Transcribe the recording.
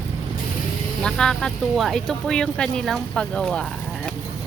Nakakatuwa. Ito po yung kanilang pagawaan.